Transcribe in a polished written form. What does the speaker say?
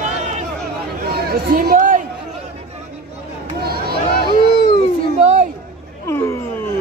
वसीम भाई, वसीम भाई।